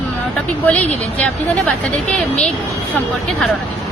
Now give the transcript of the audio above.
Topic বলেই দিলেন যে আপনি তাহলে বাচ্চাদেরকে মেঘ সম্পর্কে ধারণা দিন।